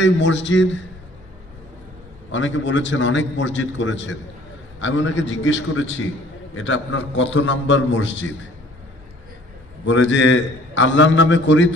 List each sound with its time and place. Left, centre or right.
0.0 s a man's voice: left
2.3 s a man's voice: left
9.8 s a man's voice: left